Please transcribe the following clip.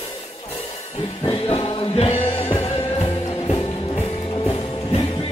Yippee-yi-yay.